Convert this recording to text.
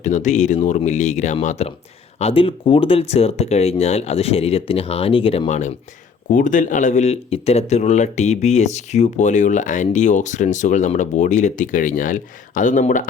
പറ്റുന്നത് 200 മില്ലിഗ്രാം മാത്രം. അതിൽ കൂടുതൽ ചേർത്ത് കഴിഞ്ഞാൽ അത് ശരീരത്തിന് ഹാനികരമാണ്. കൂടുതൽ അളവിൽ ഇത്തരത്തിലുള്ള TBHQ പോലെയുള്ള ആൻറ്റി ഓക്സിഡൻസുകൾ നമ്മുടെ ബോഡിയിലെത്തിക്കഴിഞ്ഞാൽ അത് നമ്മുടെ